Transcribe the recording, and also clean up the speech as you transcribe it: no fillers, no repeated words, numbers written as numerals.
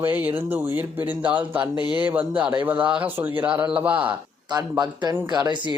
இருந்து உயிர் பிரிந்தால் தன்னையே வந்து அடைவதாக சொல்கிறார் அல்லவா? தன் பக்தன் கடைசி.